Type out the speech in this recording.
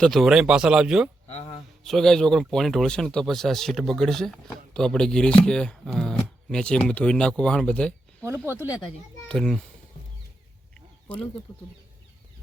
તો ધોરાઈ પાછા લાવજો. હા. સો ગાઈઝ, ઓગણ પાણી ઢોળશે ને તો પછી આ સીટ બગડશે, તો આપણે ગિરીશ કે નીચે ધોઈ નાખવું વાહન બધાય. પોલું પોતું લેતા જઈ. તો પોલું કે પોતું?